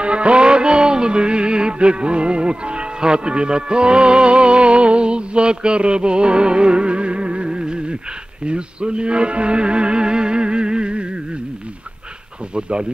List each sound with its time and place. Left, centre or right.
0.0 s music: right
12.5 s music: right